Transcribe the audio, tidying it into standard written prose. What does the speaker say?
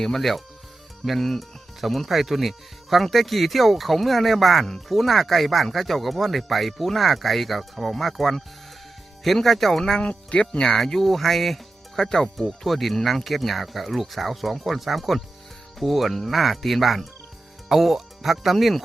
มันแล้ว แม่นสมุนไพรตัวนี้ฟังแต่กี้เที่ยวเขาเมื่อในบ้าน ผู้หน้าไก่บ้านเขาเจ้าก็บ่ได้ไป ผู้หน้าไก่ก็เขามาก่อน เห็นเขาเจ้านั่งเก็บหญ้าอยู่ให้เขาเจ้าปลูกทั่วดินนั่งเก็บหญ้ากับลูกสาวสองคนสามคน ผู้อ่อนหน้าตีนบ้าน เอาผักตำนิน